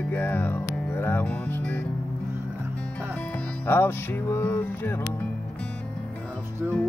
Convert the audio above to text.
Gal that I once knew. How she was gentle. I'm still.